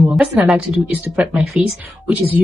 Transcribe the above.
First thing I like to do is to prep my face, which is